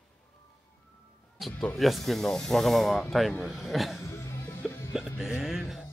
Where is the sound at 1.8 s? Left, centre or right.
Centre.